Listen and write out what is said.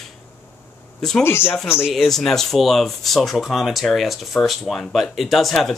This movie definitely isn't as full of social commentary as the first one, but it does have